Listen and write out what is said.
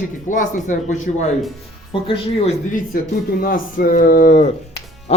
Класно себе почувають. Покажи, ось дивіться, тут у нас.